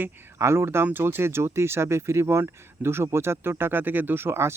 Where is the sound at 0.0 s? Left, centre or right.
Right.